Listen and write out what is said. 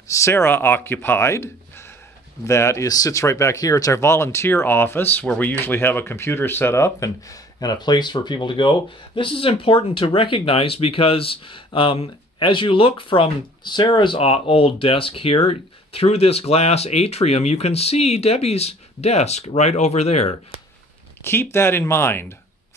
Sarah occupied that sits right back here. It's our volunteer office where we usually have a computer set up and a place for people to go. This is important to recognize because as you look from Sarah's old desk here through this glass atrium, you can see Debbie's desk right over there. Keep that in mind.